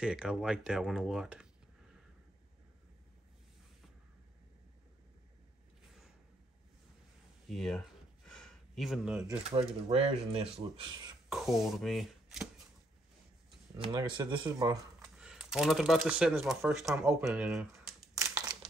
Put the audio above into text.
Sick. I like that one a lot. Yeah. Even the just regular rares in this looks cool to me. And like I said, this is my, I don't know nothing about this set, and this is my first time opening it.